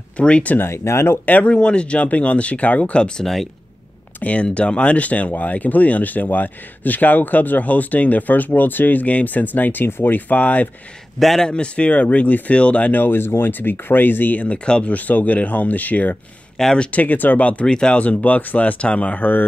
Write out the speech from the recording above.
3 tonight. Now, I know everyone is jumping on the Chicago Cubs tonight, and I understand why. I completely understand why. The Chicago Cubs are hosting their first World Series game since 1945. That atmosphere at Wrigley Field, I know, is going to be crazy, and the Cubs were so good at home this year. Average tickets are about $3,000 last time I heard.